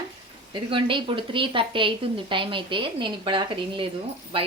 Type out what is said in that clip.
ఎందుకంటే ఇప్పుడు 3:30 అవుతుంది టైం అయితే. నేను ఇప్పటిదాకా తినలేదు. బయట.